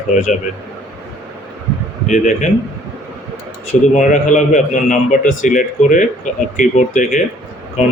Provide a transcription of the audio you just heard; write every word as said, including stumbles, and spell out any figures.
হয়ে যাবে। এই দেখেন, শুধু মনে রাখা লাগবে আপনার নাম্বারটা সিলেক্ট করে কিবোর্ড থেকে।